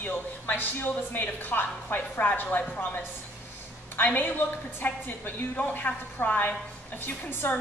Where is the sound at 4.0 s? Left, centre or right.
Left.